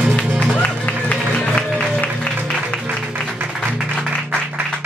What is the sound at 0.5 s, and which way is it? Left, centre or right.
Music, left.